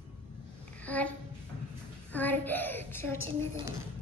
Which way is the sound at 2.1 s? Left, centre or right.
Centre.